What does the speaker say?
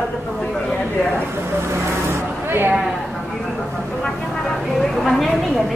Ketemu ini ya. Ya. Rumahnya mana? Rumahnya ini nggak ada.